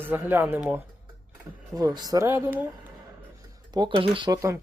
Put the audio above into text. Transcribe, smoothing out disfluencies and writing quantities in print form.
Заглянемо всередину, покажу, що там.